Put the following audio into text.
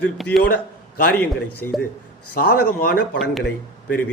திருப்தியோட காரியங்களை செய்து சாதகமான பலன்களை பெறுவீர்கள்.